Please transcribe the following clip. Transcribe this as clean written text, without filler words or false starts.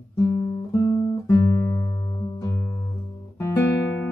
(no speech)